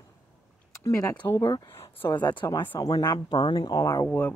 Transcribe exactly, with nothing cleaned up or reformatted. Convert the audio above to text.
mid-October. So as I tell my son, we're not burning all our wood.